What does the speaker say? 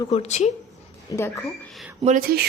করছি। দেখো, বলেছে।